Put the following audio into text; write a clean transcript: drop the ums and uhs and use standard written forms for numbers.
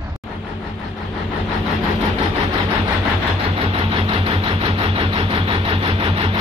(no speech)